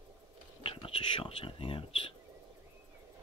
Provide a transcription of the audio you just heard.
Try not to short anything out.